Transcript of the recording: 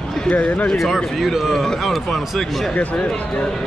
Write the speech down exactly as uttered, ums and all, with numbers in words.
Yeah, yeah, no, it's hard for you to uh, out of the final Sigma. I guess it is. Yeah.